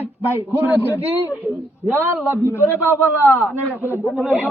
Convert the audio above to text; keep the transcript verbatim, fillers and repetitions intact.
ভাই। খুলেন দেখি। ইয়াল্লা, ভিতরে বাবালা।